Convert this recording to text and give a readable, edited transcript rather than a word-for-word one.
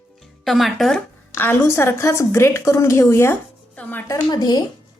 टमाटर आलूसारखाच ग्रेट करून घेऊया. टमाटरमध्ये.